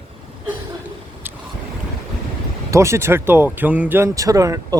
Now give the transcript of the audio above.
도시철도 경전철을.